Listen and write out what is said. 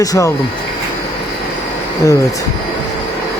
Aldım. Evet.